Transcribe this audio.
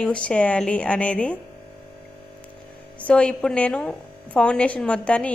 Use చేయాలి అనేది. So ఇప్పుడు నేను ఫౌండేషన్ మొత్తాన్ని